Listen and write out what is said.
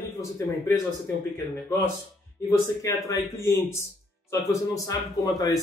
Que você tem uma empresa, você tem um pequeno negócio e você quer atrair clientes, só que você não sabe como atrair.